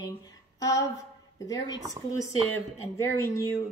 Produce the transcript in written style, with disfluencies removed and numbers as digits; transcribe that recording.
Of the very exclusive and very new